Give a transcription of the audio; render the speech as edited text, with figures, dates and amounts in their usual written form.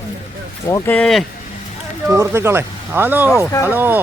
Okay സുഹൃത്തുക്കളെ, hello hello.